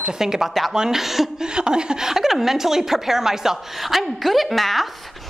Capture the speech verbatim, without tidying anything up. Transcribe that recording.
To think about that one. I'm gonna mentally prepare myself. I'm good at math.